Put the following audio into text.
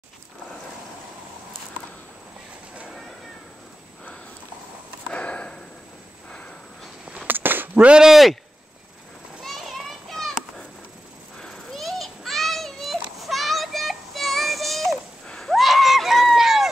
Ready?